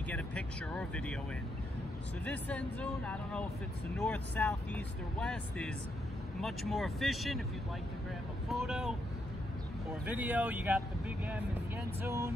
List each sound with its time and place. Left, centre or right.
0.1 s speech: centre
2.2 s speech: centre
8.5 s speech: centre
10.0 s speech: centre